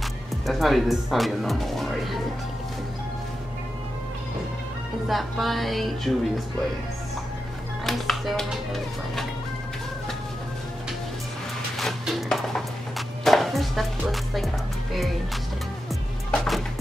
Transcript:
This is probably a normal one right here. Is that by Juvia's Place? I still have those like. Her stuff looks like very interesting.